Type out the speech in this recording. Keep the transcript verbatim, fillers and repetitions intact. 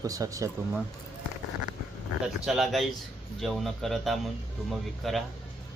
शकशा तुम. तर चला गाईज, जेवण करत आमुन, तुम बी करा.